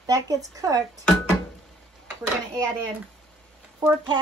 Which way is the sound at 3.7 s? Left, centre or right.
Centre.